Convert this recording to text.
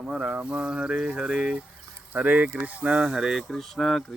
Rama Hare Hare, Hare Krishna Hare Krishna.